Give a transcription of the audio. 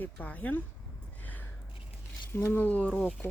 Пагін. Минулого року.